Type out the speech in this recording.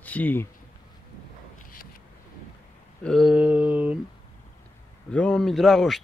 Veoma mi drago.